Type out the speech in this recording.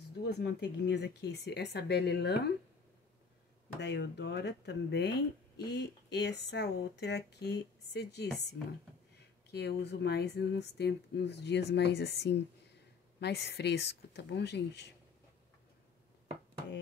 Duas manteiguinhas aqui, essa Belelan da Eudora também, e essa outra aqui, Sedíssima, que eu uso mais nos dias mais assim, mais fresco, tá bom, gente?